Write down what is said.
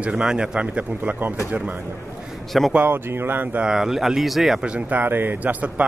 Germania tramite appunto la Comtech Germania. Siamo qua oggi in Olanda all'ISE a presentare Just Start.